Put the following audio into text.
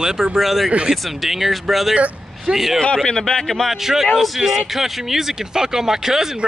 Lipper, brother. Go hit some dingers, brother. Yeah, hop in the back of my truck, listen to some country music, and fuck on my cousin,